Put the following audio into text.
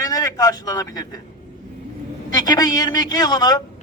Direnerek karşılanabilirdi. 2022 yılını